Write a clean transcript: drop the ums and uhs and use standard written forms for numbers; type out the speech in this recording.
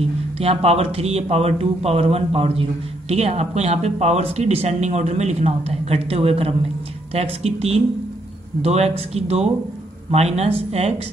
तो यहाँ पावर 3 है, power 2, power 1, power 0, ठीक है। आपको यहाँ पे पावर्स की डिसेंडिंग ऑर्डर में लिखना होता है, घटते हुए क्रम में। तो x की 3, 2x की 2 माइनस x।